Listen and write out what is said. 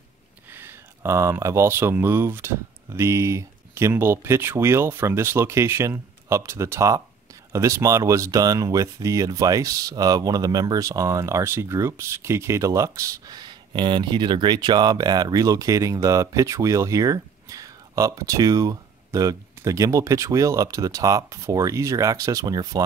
I've also moved the gimbal pitch wheel from this location up to the top. This mod was done with the advice of one of the members on RCGroups, KK Deluxe, and he did a great job at relocating the pitch wheel here up to the gimbal pitch wheel up to the top for easier access when you're flying.